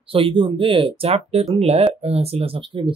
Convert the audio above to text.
So இது வந்து chapter 1ல சில சப்ஸ்கிரைபர்ஸ்.